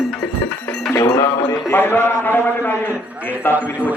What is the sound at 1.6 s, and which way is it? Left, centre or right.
A man's voice, left.